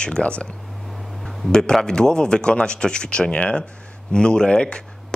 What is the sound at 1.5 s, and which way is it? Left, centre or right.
A man's voice, centre.